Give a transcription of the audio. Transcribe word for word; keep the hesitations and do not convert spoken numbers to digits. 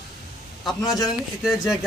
আপনারা জানেন এতে যে।